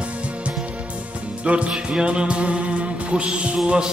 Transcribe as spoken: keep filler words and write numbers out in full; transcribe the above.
Dört yanım pusula.